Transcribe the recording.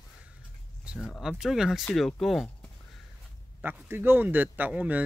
자, 앞쪽엔 확실히 없고 딱 뜨거운데 딱 오면.